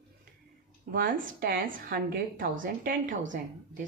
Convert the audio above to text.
Ones, tens, 100, 1000, 10,000.